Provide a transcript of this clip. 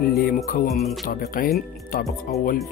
اللي مكون من طابقين، طابق أول.